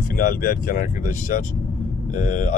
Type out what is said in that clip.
Final derken arkadaşlar.